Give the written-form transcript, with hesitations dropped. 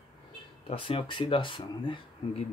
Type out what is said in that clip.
Tá sem oxidação, né? Um guidão.